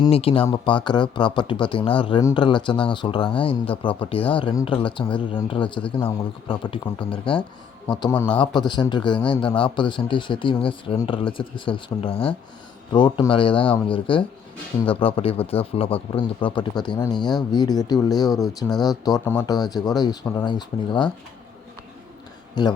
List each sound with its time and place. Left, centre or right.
0.0 s a man's voice: left